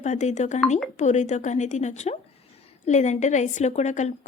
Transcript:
చపాతీతో కానీ పూరీతో కానీ తినొచ్చు, లేదంటే రైస్లో కూడా.